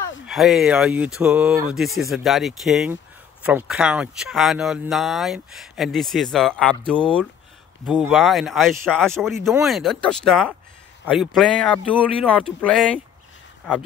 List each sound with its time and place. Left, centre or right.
0.3 s speech: centre